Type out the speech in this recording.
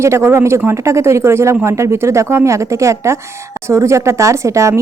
যেটা করবো, আমি যে ঘন্টাটাকে তৈরি করেছিলাম ঘন্টার ভিতরে দেখো আমি আগে থেকে একটা সরু যে একটা তার সেটা আমি